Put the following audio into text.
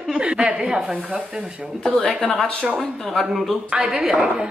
Hvad er det her for en kop? Den er sjov. Det ved jeg ikke. Den er ret sjov, ikke? Den er ret nuttet. Ej, det vil jeg ikke have.